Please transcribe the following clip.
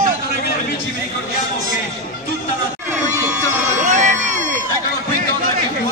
Intanto noi amici vi ricordiamo che tutta la... Eccolo qui, Tonda che.